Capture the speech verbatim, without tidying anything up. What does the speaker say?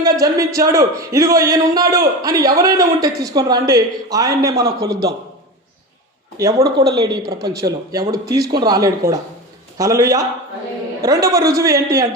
జన్మించాడు, ఇదిగో ఈయనున్నాడు అని ఎవరైనా ఉంటే తీసుకొని రండి, ఆయన్నే మనం కొలుద్దాం. ఎవడు కూడా లేడు ఈ ప్రపంచంలో, ఎవడు తీసుకొని రాలేడు కూడా. హల్లెలూయా. రెండవ రుజువు ఏంటి అంటే.